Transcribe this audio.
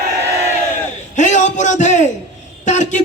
এই অপরাধে তার কি?